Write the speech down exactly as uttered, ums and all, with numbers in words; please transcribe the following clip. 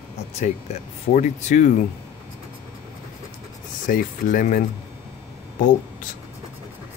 I'll take that forty-two safe lemon bolt.